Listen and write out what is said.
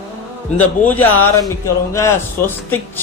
இந்த பூஜை ஆரம்பிக்கிறவங்க ஸ்வஸ்திக்.